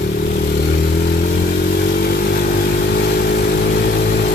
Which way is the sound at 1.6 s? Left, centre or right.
Left.